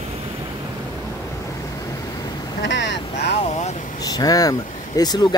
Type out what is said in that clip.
Da hora. Chama. Esse lugar.